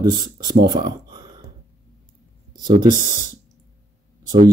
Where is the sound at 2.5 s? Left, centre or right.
Centre.